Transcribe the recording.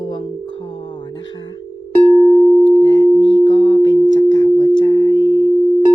วงคอนะคะ และนี่ก็เป็นจักระหัวใจ